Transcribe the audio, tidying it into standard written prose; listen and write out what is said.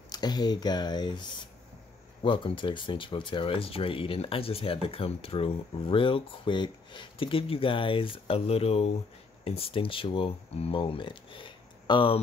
Hey guys, welcome to Instinctual Tarot. It's Dreeden. I just had to come through real quick to give you guys a little instinctual moment.